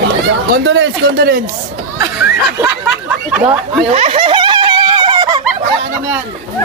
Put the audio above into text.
Condolence, condolence. Ayaw. Ay, ano man?